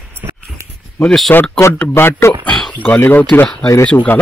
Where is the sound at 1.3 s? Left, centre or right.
Left.